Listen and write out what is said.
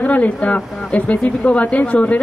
Integral eta espezifiko baten sorrera.